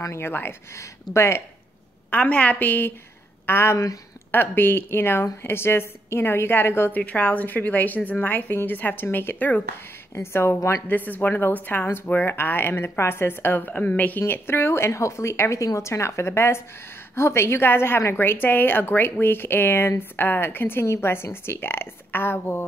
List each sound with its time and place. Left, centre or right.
0.0 s a woman's voice: left
2.0 s a woman's voice: centre; by 3.7 s left
3.7 s speech: left
4.3 s a woman's voice: left
6.9 s a woman's voice: left
10.1 s a woman's voice: left
10.9 s a woman's voice: left